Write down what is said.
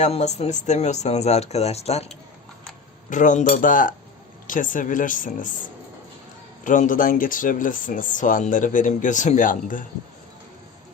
Yanmasını istemiyorsanız arkadaşlar, rondoda kesebilirsiniz. Rondodan geçirebilirsiniz soğanları. Benim gözüm yandı.